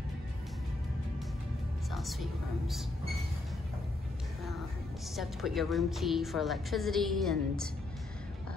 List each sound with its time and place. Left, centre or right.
1.9 s music: centre
5.1 s a woman's voice: centre